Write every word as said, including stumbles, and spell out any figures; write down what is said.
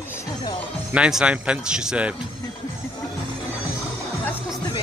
ninety-nine pence she saved. That's because the